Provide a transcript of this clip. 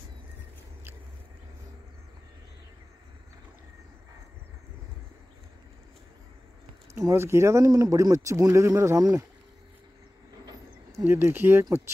हमारे से गिरा था नहीं, मैंने बड़ी मच्छी भून लेगी मेरे सामने। ये देखिए एक मच्छी।